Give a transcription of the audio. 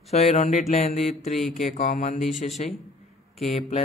So ఈ రెండిట్లో ఏంది, 3k common తీసేసాయి, కే ప్లస్.